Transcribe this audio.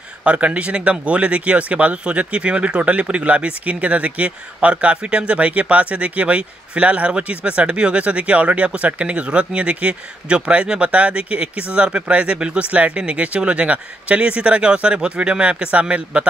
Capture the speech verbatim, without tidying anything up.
और कंडीशन एकदम गोल है देखिए। उसके बाद सोजत की फीमेल भी टोटली पूरी गुलाबी स्किन के अंदर देखिए और काफ़ी टाइम से भाई के पास है देखिए भाई। फिलहाल हर वो चीज़ पे सेट भी हो गए, सो देखिए ऑलरेडी आपको सेट करने की जरूरत नहीं है देखिए। जो प्राइस में बताया देखिए इक्कीस हज़ार रुपये प्राइस है, बिल्कुल स्लाइटली निगोशिएबल हो जाएगा। चलिए इसी तरह के और सारे बहुत वीडियो में आपके सामने बता।